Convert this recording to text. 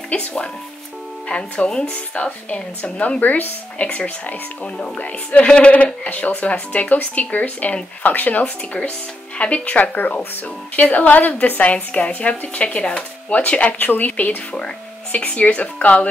This one. Pantone stuff and some numbers. Exercise. Oh no, guys. She also has deco stickers and functional stickers. Habit tracker also. She has a lot of designs, guys. You have to check it out. What you actually paid for. 6 years of college.